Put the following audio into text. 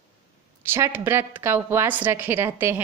छठ व्रत का उपवास रखे रहते हैं।